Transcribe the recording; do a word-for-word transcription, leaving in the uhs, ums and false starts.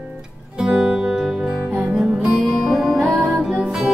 And a little love.